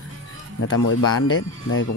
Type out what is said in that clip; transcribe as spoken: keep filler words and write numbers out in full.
Người ta mới bán đến. Đây cũng.